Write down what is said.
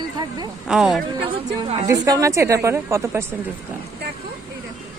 থাকবে। ও, ডিসকাউন্ট আছে এটার পরে? কত পার্সেন্ট ডিসকাউন্ট? দেখো, এই দেখো।